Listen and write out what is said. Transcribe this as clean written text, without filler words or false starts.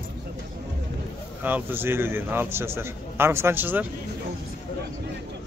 650-ден, 6 жасар. Арғысы қанша жасар?